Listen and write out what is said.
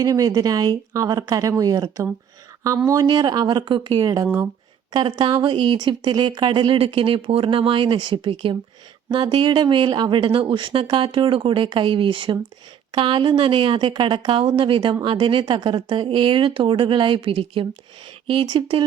നുമെതിരായി അവർ കരമുയർത്തും. അമ്മോന്യർ അവർക്കു കീഴടങ്ങും. കർത്താവ് ഈജിപ്തിലെ കടലിടുക്കിനെ പൂർണ്ണമായി നശിപ്പിക്കും. നദിയുടെ മേൽ അവിടുന്ന് ഉഷ്ണക്കാറ്റോടുകൂടെ കൈവീശും. കാലു നനയാതെ കടക്കാവുന്ന വിധം അതിനെ തകർത്ത് 7 തോടുകളായി പിരിക്കും. ഈജിപ്തിൽ.